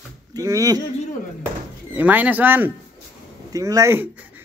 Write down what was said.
तिमी -1 तिमीलाई।